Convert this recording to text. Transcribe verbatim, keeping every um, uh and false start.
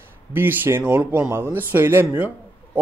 Bir şeyin olup olmadığını söylemiyor.